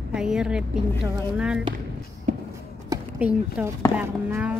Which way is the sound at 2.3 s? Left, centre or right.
Right.